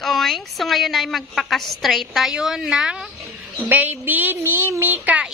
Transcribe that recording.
Oink. So ngayon ay magpakastrate tayo ng baby ni Mika.